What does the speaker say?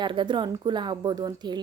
ಯಾರಿಗಾದ್ರೂ ಅನುಕೂಲ ಆಗ್ಬೋದು ಅಂತ ಹೇಳಿ.